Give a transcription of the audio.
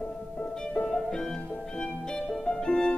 (no speech)